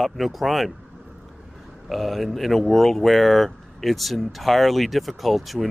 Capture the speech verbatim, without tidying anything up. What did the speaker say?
No crime. Uh, in, in a world where it's entirely difficult to